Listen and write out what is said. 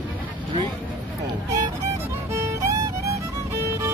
3, 4.